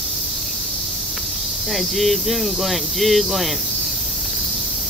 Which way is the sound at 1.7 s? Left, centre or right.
Centre.